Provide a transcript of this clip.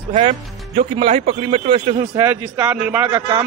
है जो कि मलाही पकड़ी मेट्रो स्टेशन है, जिसका निर्माण का काम।